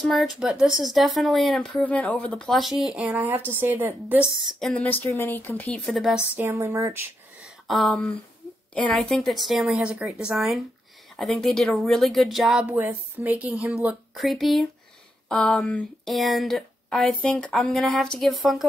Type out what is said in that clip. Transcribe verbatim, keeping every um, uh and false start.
Merch, but this is definitely an improvement over the plushie, and I have to say that this and the Mystery Mini compete for the best Stanley merch. Um, and I think that Stanley has a great design. I think they did a really good job with making him look creepy. Um, and I think I'm gonna have to give Funko